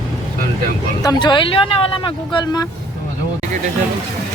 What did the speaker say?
Sun temple. તમે જોઈ લ્યો ને ઓલામાં ગૂગલમાં. તમે જોવો ટિકિટ છે.